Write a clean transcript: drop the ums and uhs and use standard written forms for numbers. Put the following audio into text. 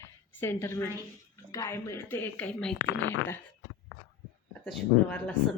Centre मिळेल काय मिळते काही माहिती नाही आता. आता शुक्रवारला.